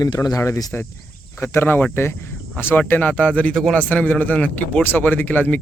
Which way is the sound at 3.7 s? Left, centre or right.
Left.